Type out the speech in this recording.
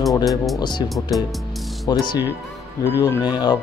Road है वो 80 foot है। और इसी वीडियो में आप।